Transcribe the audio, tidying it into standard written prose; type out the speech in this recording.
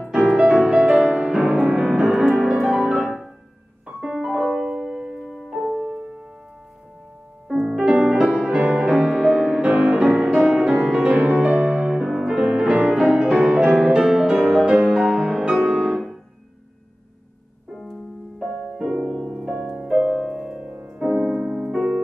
(no speech)